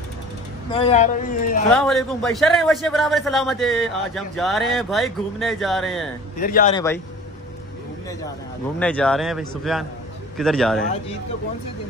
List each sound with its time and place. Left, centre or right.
0.7 s speech: centre
1.7 s a man's voice: centre
6.4 s speech: left
6.7 s a man's voice: centre
8.7 s a man's voice: centre